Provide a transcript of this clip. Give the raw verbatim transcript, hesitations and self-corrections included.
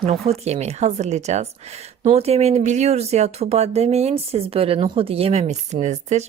Nohut yemeği hazırlayacağız. Nohut yemeğini biliyoruz ya Tuğba demeyin, siz böyle nohut yememişsinizdir.